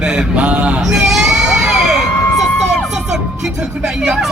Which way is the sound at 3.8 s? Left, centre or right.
Centre.